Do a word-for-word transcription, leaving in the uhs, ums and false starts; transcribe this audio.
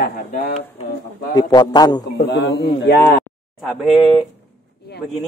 Terhadap eh, apa Di potan. Kembang. Ya, cabe begini.